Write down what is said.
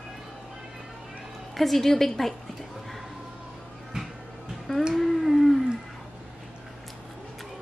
Because you do a big bite like that. Mmm.